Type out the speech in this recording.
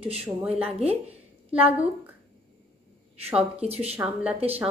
একটু সময় লাগে, লাগুক। সব কিছু সামলাতে।